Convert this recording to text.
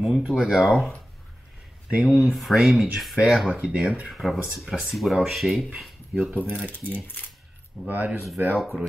Muito legal. Tem um frame de ferro aqui dentro para segurar o shape. E eu tô vendo aqui vários velcro.